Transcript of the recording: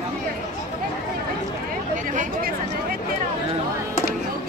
한국에서는 해태라고.